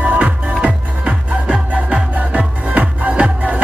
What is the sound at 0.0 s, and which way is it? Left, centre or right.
Music, right.